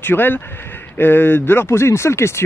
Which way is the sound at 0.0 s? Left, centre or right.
Left.